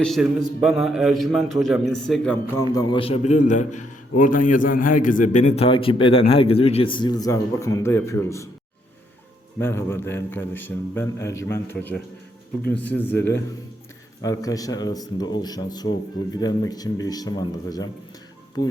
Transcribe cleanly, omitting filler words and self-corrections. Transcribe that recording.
Kardeşlerimiz bana Ercüment Hocam Instagram kanalından ulaşabilirler. Oradan yazan herkese, beni takip eden herkese ücretsiz yıldızname bakımını da yapıyoruz. Merhaba değerli kardeşlerim, ben Ercüment Hoca. Bugün sizlere arkadaşlar arasında oluşan soğukluğu gidermek için bir işlem anlatacağım. Bu